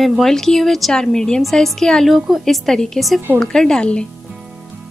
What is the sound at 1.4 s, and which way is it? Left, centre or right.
Speech, centre.